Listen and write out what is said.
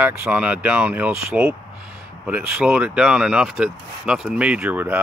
On a downhill slope, but it slowed it down enough that nothing major would happen.